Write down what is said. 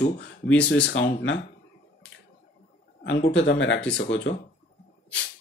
20 20 કાઉન્ટના. અંગૂઠો તમે રાખી શકો છો.